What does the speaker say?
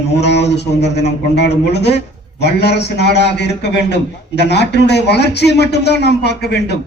100வது சுதந்திர தினம் கொண்டாடும் பொழுது வல்லரசு நாடாக இருக்க வேண்டும். இந்த நாட்டினுடைய வளர்ச்சியை மட்டும்தான் நாம் பார்க்க வேண்டும்.